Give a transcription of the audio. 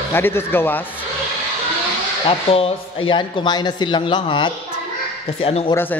Na dito sa gawas. Tapos, ayan, kumain na silang lahat. Kasi anong oras?